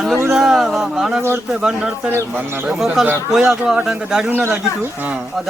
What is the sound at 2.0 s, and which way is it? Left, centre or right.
Speech, right.